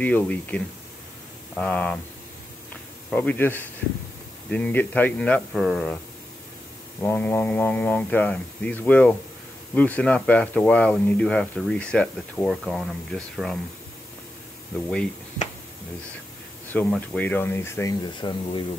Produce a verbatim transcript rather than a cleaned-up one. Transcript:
Seal leaking. Um, probably just didn't get tightened up for a long, long, long, long time. These will loosen up after a while, and you do have to reset the torque on them just from the weight. There's so much weight on these things, it's unbelievable.